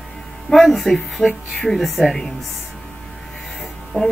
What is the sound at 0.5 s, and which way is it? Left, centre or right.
Speech, centre.